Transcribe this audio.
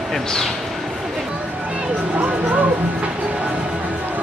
Ems.